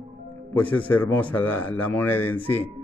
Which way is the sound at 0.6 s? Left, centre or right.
Centre.